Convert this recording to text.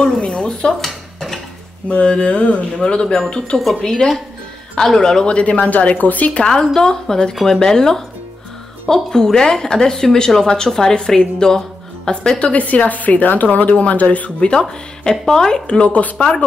Luminoso. Madonna, ma lo dobbiamo tutto coprire. Allora, lo potete mangiare così caldo, guardate com'è bello. Oppure adesso invece lo faccio fare freddo. Aspetto che si raffredda, tanto non lo devo mangiare subito. E poi lo cospargo.